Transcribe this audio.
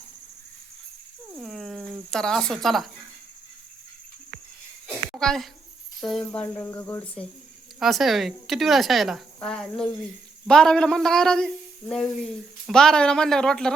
तर असो, चला. काय? स्वयं पांडुरंग गोडसे. असं आहे होय. किती वेळा शाळेला? नववी. 12वीला म्हणलं काय राधे? नववी. 12वीला म्हणल्यावर वाटलं.